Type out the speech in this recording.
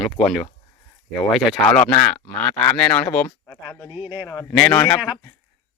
รบกวนอยู่ เดี๋ยวไว้เช้าๆรอบหน้า มาตามแน่นอนครับผม มาตามตัวนี้แน่นอน แน่นอนครับ นะครับ